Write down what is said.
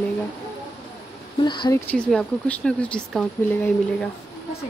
मिलेगा। मतलब हर एक चीज़ में आपको कुछ ना कुछ डिस्काउंट मिलेगा ही मिलेगा।